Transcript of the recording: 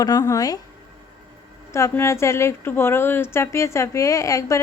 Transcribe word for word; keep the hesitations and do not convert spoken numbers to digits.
হয়। তো আপনারা চাইলে একটু বড় চাপিয়ে চাপিয়ে একবারে।